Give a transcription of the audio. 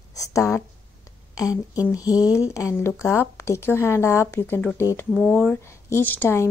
Start and inhale and look up. Take your hand up. You can rotate more each time.